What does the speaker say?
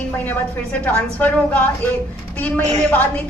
महीने बाद फिर से ट्रांसफर होगा, 3 महीने बाद नहीं।